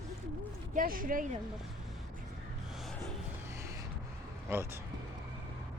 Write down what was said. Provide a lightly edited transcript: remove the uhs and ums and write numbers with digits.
Gel şuraya gidelim bak. Evet.